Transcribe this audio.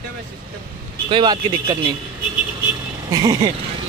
कोई बात की दिक्कत नहीं।